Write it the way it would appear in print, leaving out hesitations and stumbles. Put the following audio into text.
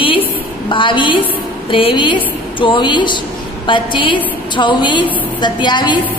20, 22, 23, 24, 25, 26, 27.